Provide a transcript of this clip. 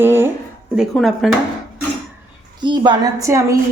দেখুন আপনারা কি বানাচ্ছে। আমি।